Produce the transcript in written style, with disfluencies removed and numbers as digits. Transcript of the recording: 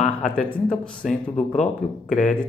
Até 30% do próprio crédito.